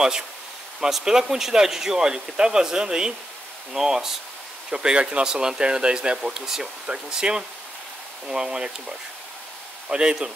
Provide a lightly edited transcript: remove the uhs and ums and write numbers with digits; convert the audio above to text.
Mas pela quantidade de óleo que tá vazando aí, nossa. Deixa eu pegar aqui nossa lanterna da Snapple aqui em cima. Tá aqui em cima. Vamos lá, vamos olhar aqui embaixo. Olha aí, turma.